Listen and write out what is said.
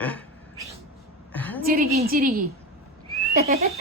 ചിരിക്കി ചിരിക്കി.